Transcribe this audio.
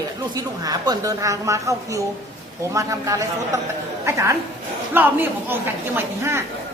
ลูกศิษย์ลูกหาเปิ้นเดินทางมาเข้าคิว ผมมาทำการไลฟ์สดตั้งแต่อาจารย์ รอบนี้ผมออกจากเชียงใหม่ตี 5